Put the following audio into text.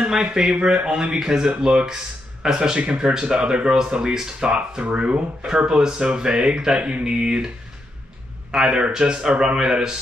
My favorite only because it looks, especially compared to the other girls, the least thought through. Purple is so vague that you need either just a runway that is